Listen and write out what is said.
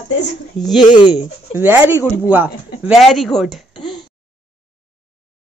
ये very good बुआ, very good.